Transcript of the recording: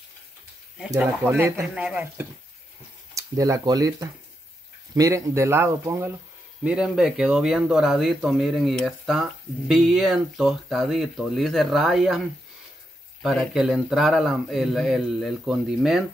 De la colita. De la colita. Miren, de lado, póngalo. Miren, ve, quedó bien doradito, miren, y está bien tostadito. Le hice rayas para que le entrara el condimento.